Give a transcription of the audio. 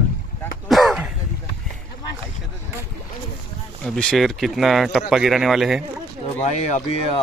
अभी शेर कितना टप्पा गिराने वाले हैं? तो भाई, अभी।